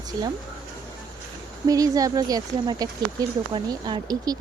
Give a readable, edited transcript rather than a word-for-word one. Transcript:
ছিলাম। বেরিয়ে যাওয়ার পর গেছিলাম একটা কেকের দোকানে, আর এই কেকের।